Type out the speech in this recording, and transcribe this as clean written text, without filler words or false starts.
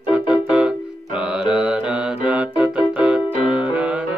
Ta ta ta ta ra ra ra ta ta ta ta ra.